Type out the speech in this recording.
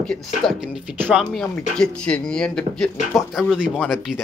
Getting stuck, and if you try me, I'ma get you, and you end up getting bucked. I really want to be that.